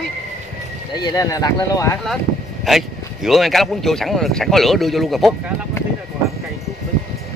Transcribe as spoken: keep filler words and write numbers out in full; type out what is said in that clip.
Để gì lên là đặt lên luôn hả? Lên. Ê, giữa em cá lóc cuốn chua sẵn sẵn có lửa đưa vô luôn rồi Phúc. Cá lóc nó tí ra còn làm cây chút.